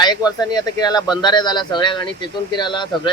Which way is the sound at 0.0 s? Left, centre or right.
Centre.